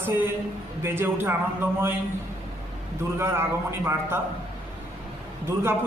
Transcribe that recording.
বেজে উঠে আনন্দময় দুর্গার আগমনী বার্তা। দুর্গা।